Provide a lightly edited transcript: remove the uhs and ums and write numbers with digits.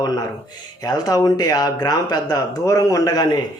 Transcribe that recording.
ఉన్నారు. వెళ్తూ ఉంటే ఆ గ్రామ పెద్ద దూరంగా ఉండగానే